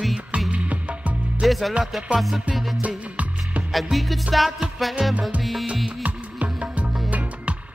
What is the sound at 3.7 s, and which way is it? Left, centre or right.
Music, centre.